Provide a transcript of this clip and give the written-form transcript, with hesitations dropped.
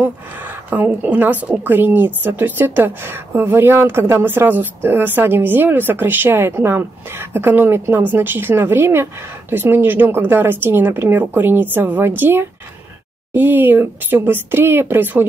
у нас укоренится. То есть это вариант, когда мы сразу садим в землю, сокращает нам, экономит нам значительно время. То есть мы не ждем, когда растение, например, укоренится в воде, и все быстрее происходит.